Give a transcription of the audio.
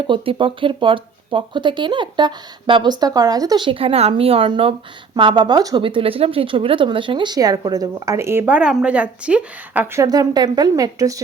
কর্তৃপক্ষের পক্ষ থেকেই না একটা ব্যবস্থা করা আছে। তো সেখানে আমি, অর্ণব, মা বাবাও ছবি তুলেছিলাম, সেই ছবিটা তোমাদের সঙ্গে শেয়ার করে দেবো। আর এবার আমরা যাচ্ছি অক্ষরধাম টেম্পল মেট্রো।